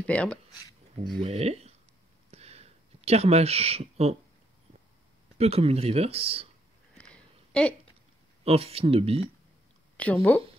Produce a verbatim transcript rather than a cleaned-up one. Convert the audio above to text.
Superbe. Ouais. Carmache en peu comme une reverse. Et Amphinobi. Turbo.